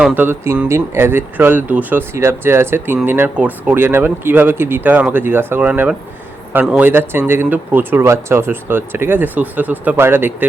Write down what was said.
অন্তত 3 দিন অ্যাজিট্রল 200 সিরাপ যে আছে 3 দিনের কোর্স করিয়ে নেবেন। কীভাবে কী দিতে হয় আমাকে জিজ্ঞাসা করে নেবেন, কারণ ওয়েদার চেঞ্জে কিন্তু প্রচুর বাচ্চা অসুস্থ হচ্ছে, ঠিক আছে। সুস্থ সুস্থ পায়রা দেখতে।